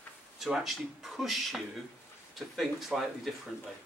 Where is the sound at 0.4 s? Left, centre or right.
Centre.